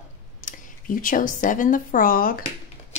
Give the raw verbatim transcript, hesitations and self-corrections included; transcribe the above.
If you chose seven, the frog.